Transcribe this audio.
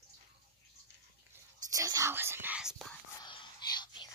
So that was a mess, but I hope you